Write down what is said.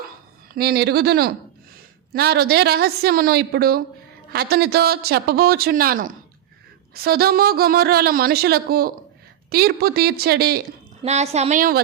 నేను ఎరుగుదును. నా హృదయ రహస్యమును ఇప్పుడు అతనితో చెప్పబోచున్నాను. సొదొమ గొమొర్రాల మనుషులకు తీర్పు తీర్చడి నా సమయం.